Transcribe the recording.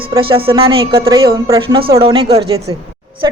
प्रशासनाने एकत्र येऊन प्रश्न सोडवणे गरजेचे.